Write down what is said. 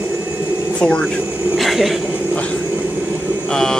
Ford.